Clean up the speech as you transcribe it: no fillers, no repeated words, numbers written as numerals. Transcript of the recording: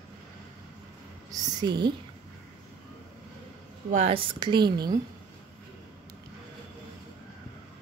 She was cleaning.